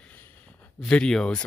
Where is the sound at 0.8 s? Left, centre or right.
Centre.